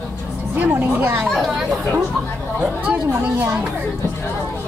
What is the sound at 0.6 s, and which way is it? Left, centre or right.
Speech, right.